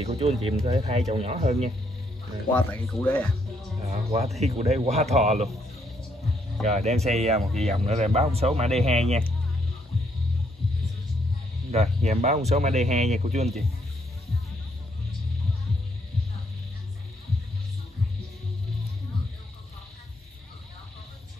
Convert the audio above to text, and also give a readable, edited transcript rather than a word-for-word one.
Cô chú anh chị mình có thể thay chậu nhỏ hơn nha. Qua tại cụ đế à? Quá thì cụ đế quá to luôn. Rồi để em xây một vòng nữa rồi em báo con số mã D2 nha. Rồi giờ em báo con số mã D2 nha cô chú anh chị.